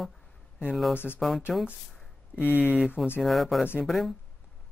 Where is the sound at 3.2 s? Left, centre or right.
Centre.